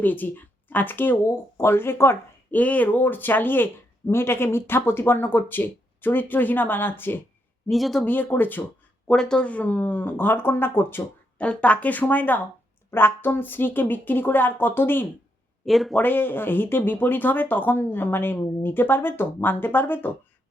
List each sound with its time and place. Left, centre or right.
0.0 s speech: left
2.5 s speech: left
7.7 s speech: centre
8.0 s speech: left
9.0 s speech: centre
9.5 s speech: left
11.3 s speech: left
15.6 s speech: centre
16.0 s speech: left